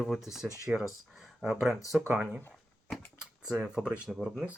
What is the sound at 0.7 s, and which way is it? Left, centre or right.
Speech, centre.